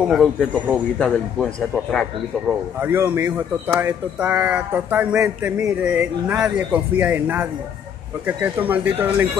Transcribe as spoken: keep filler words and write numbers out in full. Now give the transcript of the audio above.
¿Cómo ve usted estos robos y esta delincuencia, estos atracos y estos robos? Adiós, mi hijo, esto está, esto está totalmente, mire, nadie confía en nadie. Porque es que estos malditos delincuentes.